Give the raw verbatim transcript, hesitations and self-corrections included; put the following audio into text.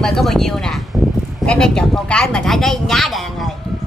Mà có bao nhiêu nè, cái nó chụp một cái mà thấy thấy nhá đèn rồi.